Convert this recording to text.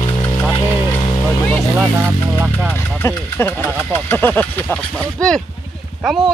Tapi bagi pemula sangat melelahkan, tapi orang kapok. Siap. Lutfi, kamu.